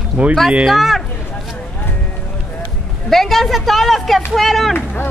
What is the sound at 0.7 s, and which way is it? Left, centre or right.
Speech, centre.